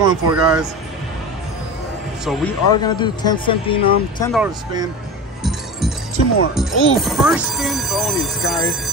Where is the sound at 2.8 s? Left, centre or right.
Centre.